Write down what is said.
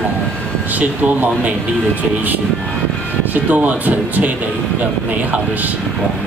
来是多么美丽的追寻啊，是多么纯粹的一个美好的时光。